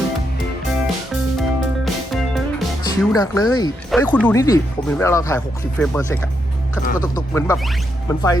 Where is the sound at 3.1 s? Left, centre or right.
Centre.